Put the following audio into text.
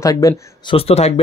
থাকবেন, সুস্থ থাকবেন।